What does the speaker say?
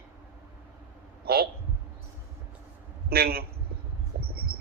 6 1